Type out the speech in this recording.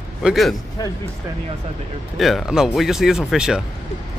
We're good. Casually standing outside the airport. Yeah, I know. We just need some fresh air.